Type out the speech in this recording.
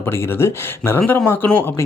படுகிறது. நிரந்தரமாக்கணும்.